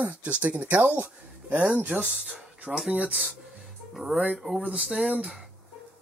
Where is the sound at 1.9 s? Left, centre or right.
Right.